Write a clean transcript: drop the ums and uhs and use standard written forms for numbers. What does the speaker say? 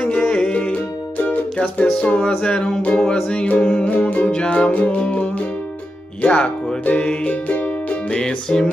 Sonhei que as pessoas eram boas em um mundo de amor e acordei nesse.